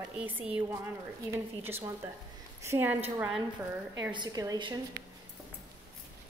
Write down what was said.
What AC you want, or even if you just want the fan to run for air circulation.